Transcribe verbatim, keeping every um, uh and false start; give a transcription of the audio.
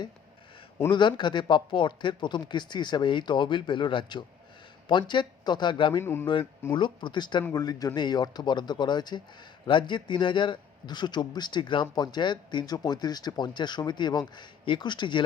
অনুদান খাতে প্রাপ্য অর্থের প্রথম কিস্তি হিসাবে এই তহবিল পেল রাজ্য। পঞ্চায়েত তথা গ্রামীণ উন্নয়নমূলক প্রতিষ্ঠানগুলির জন্য এই অর্থ বরাদ্দ করা হয়েছে। রাজ্যের তিন হাজার দুশো চব্বিশটি গ্রাম পঞ্চায়েত, তিনশো পঁয়ত্রিশটি পঞ্চায়েত সমিতি এবং একুশটি জেলা।